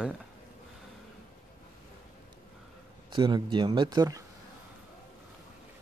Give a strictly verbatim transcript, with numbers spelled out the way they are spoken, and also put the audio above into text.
Тънък диаметър.